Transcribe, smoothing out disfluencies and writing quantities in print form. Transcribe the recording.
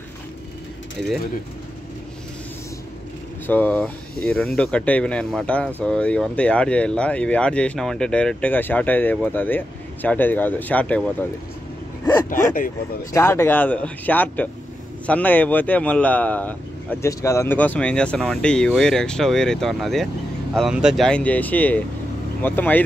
ఇది. సో ఈ రెండు కట్ అయిపోయినాయి అనమాట. సో ఇవంతా యాడ్ చేయాల. ఇవి యాడ్ చేసినామంటే డైరెక్ట్గా షార్టేజ్ అయిపోతుంది. షార్టేజ్ కాదు, షార్ట్ అయిపోతుంది. స్టార్ట్ అయిపోతుంది. స్టార్ట్ కాదు, షార్ట్ సన్నగా అయిపోతే మళ్ళా అడ్జస్ట్ కాదు. అందుకోసం ఏం చేస్తున్నామంటే ఈ wire extra wire అయితే ఉన్నది, అదంతా జాయిన్ చేసి మొత్తం 5.